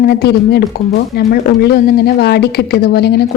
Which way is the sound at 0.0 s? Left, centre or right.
Left.